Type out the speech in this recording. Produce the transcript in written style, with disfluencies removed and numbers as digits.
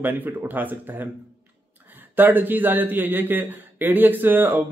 Benefit उठा सकता है। थर्ड चीज आ जाती है ये कि ADX।